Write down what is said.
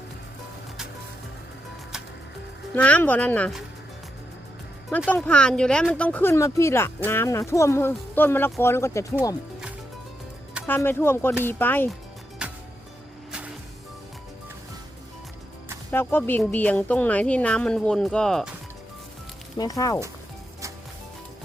น้ำบ่นั่นนะ มันต้องผ่านอยู่แล้วมันต้องขึ้นมาพี่ละน้ำนะท่วมต้นมะละกอนั่นก็จะท่วม ถ้าไม่ท่วมก็ดีไป เราก็เบี่ยงเบี่ยงตรงไหนที่น้ำมันวนก็ ไม่เข้า